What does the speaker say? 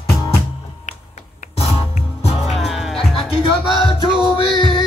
Aquí yo me subí.